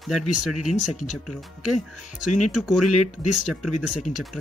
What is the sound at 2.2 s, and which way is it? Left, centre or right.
Speech, left.